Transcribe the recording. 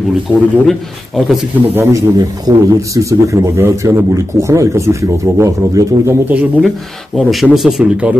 კორიდორი, აქაც იქნება გამიჯნული მხოლოდ ერთი სივრცე გვექნება გაერთიანებული კუხნა, იქაც ვიხილავთ, რომ გვაქვს რადიატორი დამონტაჟებული, მაგრამ შემოსასვლელი.